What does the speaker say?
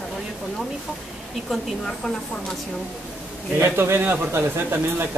Desarrollo económico y continuar con la formación. Y esto viene a fortalecer también la